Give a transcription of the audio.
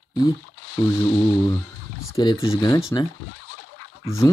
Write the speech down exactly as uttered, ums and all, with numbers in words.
E o, o esqueleto gigante, né? Junto.